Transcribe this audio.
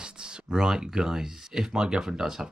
Right, guys, if my girlfriend does have